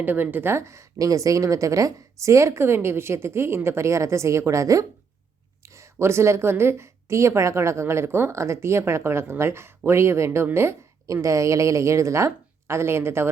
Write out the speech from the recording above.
வேண்டும் என்று தான் நீங்கள் செய்யணுமே தவிர சேர்க்க வேண்டிய விஷயத்துக்கு இந்த பரிகாரத்தை செய்யக்கூடாது. ஒரு சிலருக்கு வந்து தீய பழக்க வழக்கங்கள் இருக்கும். அந்த தீய பழக்க வழக்கங்கள் ஒழிய வேண்டும்னு இந்த இலையில எழுதலாம். அதில் எந்த தவறும்.